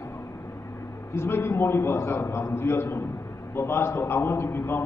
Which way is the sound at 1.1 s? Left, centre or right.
Left.